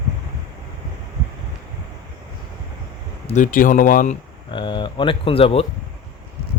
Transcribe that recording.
দুইটি হনুমান অনেকক্ষণ যাবৎ।